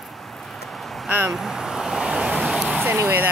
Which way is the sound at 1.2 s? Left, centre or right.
Centre.